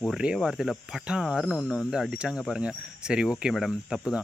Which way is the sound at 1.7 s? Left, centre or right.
Centre.